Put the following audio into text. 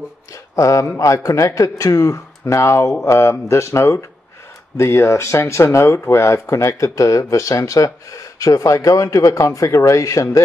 I've connected to now this node, the sensor node where I've connected the sensor. So if I go into the configuration.